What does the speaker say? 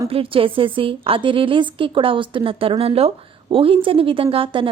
complete చేసేసి అది రిలీజ్కి కూడా వస్తున్న తరుణంలో ఊహించని విధంగా తన